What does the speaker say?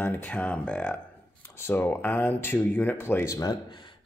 Non-combat. So on to unit placement.